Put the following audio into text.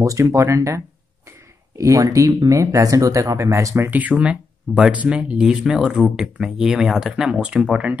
Most important है। ये quantity में प्रेजेंट होता है कहाँ पे? मेरिस्टेमेटिक टिश्यू में, बड्स में, लीव्स में और रूट टिप में। ये हमें याद रखना है, मोस्ट इंपॉर्टेंट।